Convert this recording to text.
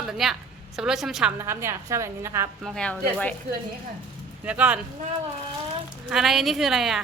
แบบเนี้ยสับปะรดฉ่ำๆนะครับเนี่ยชอบแบบนี้นะครับน้องแพลว เด็ด ดูไว้ สุดคืออันนี้ค่ะ เดี๋ยวก่อน น่ารัก อะไรนี่คืออะไรอ่ะ